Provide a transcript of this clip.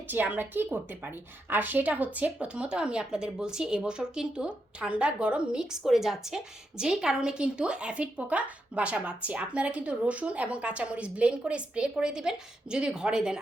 যে আমরা কি করতে পারি। আর সেটা হচ্ছে, প্রথমত আমি আপনাদের বলছি, এবছর কিন্তু ঠান্ডা গরম মিক্স করে যাচ্ছে, যেই কারণে কিন্তু অ্যাফিড পোকা বাসা বাঁধছে। আপনারা কিন্তু রসুন এবং কাঁচামরিচ ব্লেন্ড করে স্প্রে করে দিবেন যদি ঘরে দেন।